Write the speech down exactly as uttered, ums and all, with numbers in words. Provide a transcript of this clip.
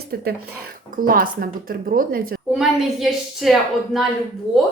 Класна бутербродниця. У мене є ще одна любов.